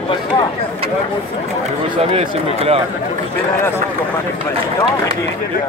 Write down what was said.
Vous savez, ces mecs-là. Mais là, c'est le copain du président.